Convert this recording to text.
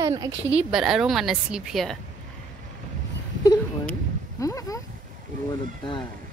Actually, but I don't want to sleep here. Why? You don't want to die.